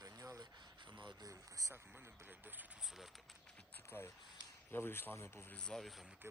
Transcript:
Ганяли, ще на один косяк, у мене, блядь, десь чуть-чуть солярка підтікає. Я вже шланги поврізав і хомути.